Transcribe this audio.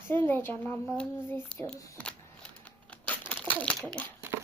Sizin de heyecanlanmanızı istiyoruz. Bakalım şöyle.